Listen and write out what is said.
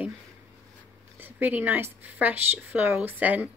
It's a really nice fresh floral scent.